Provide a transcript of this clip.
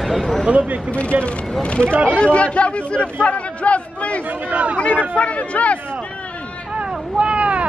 Olivia, can we get it without Olivia, can we see the front of the dress, please? We need the front of the dress. Oh, wow.